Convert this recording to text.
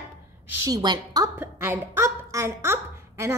She went up and up and up, and